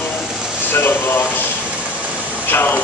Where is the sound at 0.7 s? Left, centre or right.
Left.